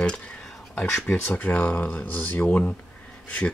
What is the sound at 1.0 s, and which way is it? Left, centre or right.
Speech, left.